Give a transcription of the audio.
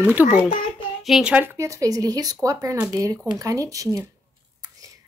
Muito bom. Gente, olha o que o Pietro fez. Ele riscou a perna dele com canetinha.